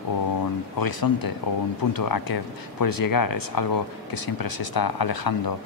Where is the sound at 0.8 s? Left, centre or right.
Left.